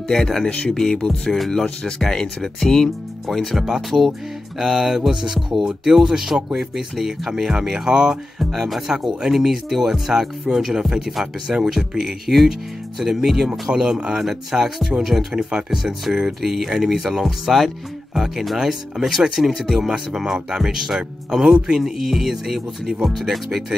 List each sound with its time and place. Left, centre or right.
0.1 s speech: centre
0.9 s music: centre
1.3 s speech: centre
3.6 s speech: centre
7.7 s speech: centre
8.4 s speech: centre